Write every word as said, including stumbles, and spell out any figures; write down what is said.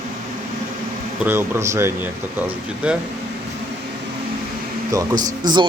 Преображення, як то кажуть, іде. Так, ось.